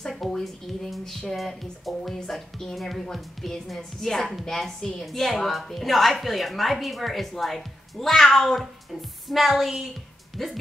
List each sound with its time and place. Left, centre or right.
0.3 s a woman's voice: centre